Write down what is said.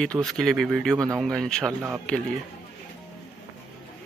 तो उसके लिए भी वीडियो बनाऊंगा इंशाल्लाह आपके लिए।